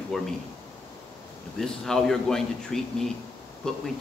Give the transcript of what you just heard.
For me. If this is how you're going to treat me, put me